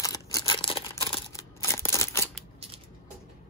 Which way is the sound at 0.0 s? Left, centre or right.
Centre.